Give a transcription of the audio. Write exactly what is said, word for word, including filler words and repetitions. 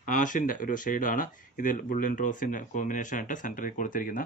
ആഷിന്റെ ഒരു ഷെയ്ഡാണ് ഇതിൽ ബുള്ളിയൻ റോസിന്റെ കോമ്പിനേഷൻ ആയിട്ട് സെൻറ്ററിൽ കൊടുത്തിരിക്കുന്നത്.